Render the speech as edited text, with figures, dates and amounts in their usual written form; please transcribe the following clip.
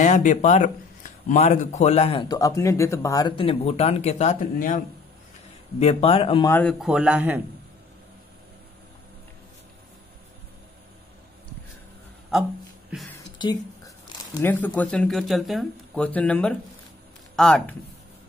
नया व्यापार मार्ग खोला है? तो अपने देश भारत ने भूटान के साथ नया व्यापार मार्ग खोला है। अब ठीक नेक्स्ट क्वेश्चन की ओर चलते हैं। Question number 8।